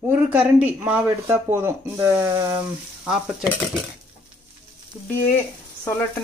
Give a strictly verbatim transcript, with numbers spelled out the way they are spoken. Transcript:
ஒரு கரண்டி மாவு எடுத்தால் போதும் இந்த ஆப்பச்சட்டிக்கு. இப்படியே சொல்லட்டு.